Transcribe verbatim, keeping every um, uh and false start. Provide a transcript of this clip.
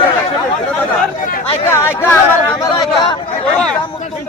ऐका ऐका, आम्हाला आम्हाला ऐका.